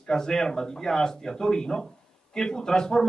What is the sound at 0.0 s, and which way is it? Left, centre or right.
A man's voice, centre.